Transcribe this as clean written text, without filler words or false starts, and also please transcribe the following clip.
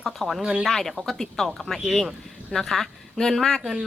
เขาถอนเงินได้เดี๋ยวเขาก็ติดต่อกลับมาเองนะคะ เงินมากเงิน